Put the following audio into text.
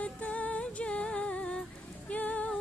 يرتجى.